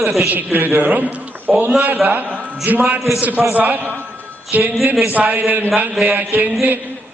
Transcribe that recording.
Da teşekkür ediyorum. Onlar da cumartesi, pazar kendi mesailerinden veya kendi